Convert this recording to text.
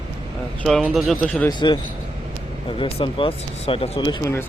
চরমন্দাজ উদ্দেশ্যে রয়েছে রেস্তান 5, 6টা 40 মিনিট।